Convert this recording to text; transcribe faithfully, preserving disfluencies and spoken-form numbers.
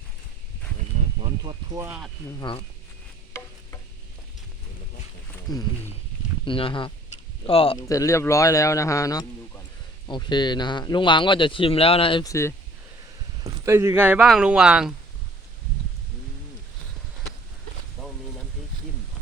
หอมทวดทวด นะฮะอืมนะฮะก็เสร็จเรียบร้อยแล้วนะฮะเนาะ ชิมดูก่อน โอเคนะฮะลุงหวางก็จะชิมแล้วนะ FC เป็นยังไงบ้างลุงหวาง อืมต้องมีน้ำพริกจิ้ม